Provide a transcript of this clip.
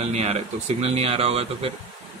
नहीं आ रहा है, तो सिग्नल नहीं आ रहा होगा तो फिर।